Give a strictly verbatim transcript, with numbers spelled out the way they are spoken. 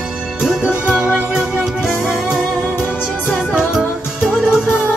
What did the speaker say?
拄拄好的约会牵手散步，拄拄好。